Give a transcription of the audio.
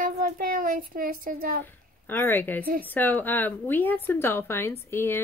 Our parents messed up. All right, guys. So we have some Dollfines, and